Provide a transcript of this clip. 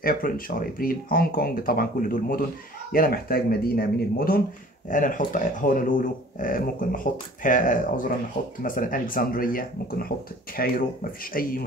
ابريل شهر ابريل، هونج كونج، طبعا كل دول مدن. أنا محتاج مدينة من المدن، أنا نحط هونولولو، ممكن نحط عذرا نحط مثلا الكسندريا، ممكن نحط كايرو، مفيش اي.